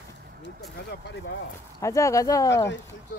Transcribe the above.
일단 가자, 빨리 봐. 가자, 가자.